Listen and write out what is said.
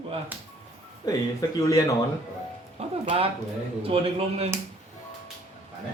ว่า เฮ้ย skill เลียหนอน เอาแต่ปลา จั่วหนึ่งลงหนึ่ง มานะ